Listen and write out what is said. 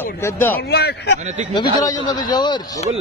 كذاب. والله. ما فيش راجل ما بيجاورش. بقول.